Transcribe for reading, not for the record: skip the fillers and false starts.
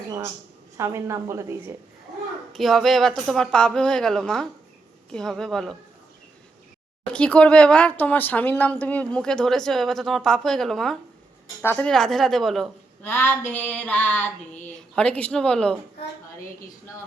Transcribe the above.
মা স্বামীর নাম বলে দিয়েছে। কি হবে এবার? তো তোমার পাপ হয়ে গেল মা, কি হবে বলো? কি করবে এবার? তোমার স্বামীর নাম তুমি মুখে ধরেছো, এবার তো তোমার পাপ হয়ে গেল মা। তাড়াতাড়ি রাধে রাধে বলো। রাধে রাধে। হরে কৃষ্ণ বলো। হরে কৃষ্ণ।